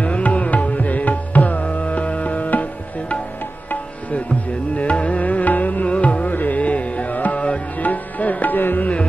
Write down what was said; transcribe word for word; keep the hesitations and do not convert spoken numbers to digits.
मोरे साथ, सजन मोरे आज सजन।